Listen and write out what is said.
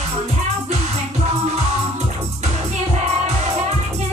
On how we went wrong. Looking back, I can.